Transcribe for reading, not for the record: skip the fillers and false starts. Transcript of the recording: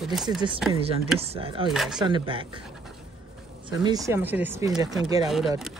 So this is the spinach on this side. Oh yeah, it's on the back. So let me see how much of the spinach I can get out without.